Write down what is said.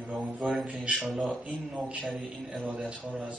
و امیدواریم که انشالله این نوکری، این ارادت ها رو از.